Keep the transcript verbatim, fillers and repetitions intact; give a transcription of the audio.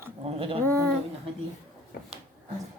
Hadi.